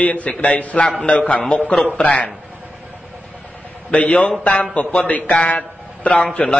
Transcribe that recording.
មានសេចក្តីស្លាប់នៅខាងមុខគ្រប់ប្រាណ។ ដែលយោងតាមពុទ្ធដីកាត្រង់ចំណុច។